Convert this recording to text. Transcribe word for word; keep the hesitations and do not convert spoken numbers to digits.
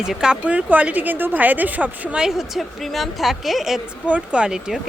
যে কাপড়ের কোয়ালিটি কিন্তু ভাইয়াদের সবসময় হচ্ছে প্রিমিয়াম থাকে, এক্সপোর্ট কোয়ালিটি, ওকে।